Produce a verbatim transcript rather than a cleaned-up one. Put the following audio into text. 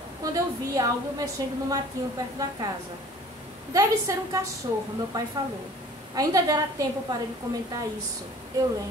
Quando eu vi algo mexendo no matinho perto da casa. Deve ser um cachorro, meu pai falou. Ainda dera tempo para ele comentar isso, eu lembro.